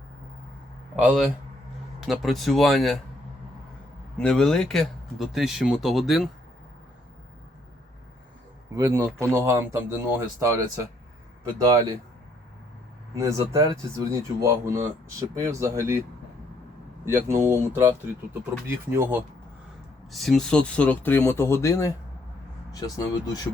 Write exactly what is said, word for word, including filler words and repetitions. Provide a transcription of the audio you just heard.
Але напрацювання невелике, до тисячі мотогодин. Видно по ногам, там, де ноги ставляться, педалі не затерті. Зверніть увагу на шипи взагалі, як в новому тракторі. Тобто пробіг в нього сімсот сорок три мотогодини. Зараз наведу, щоб